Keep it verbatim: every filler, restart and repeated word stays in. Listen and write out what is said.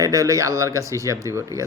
এটা হলো আল্লাহর কাছে হিসাব দিব, ঠিক আছে।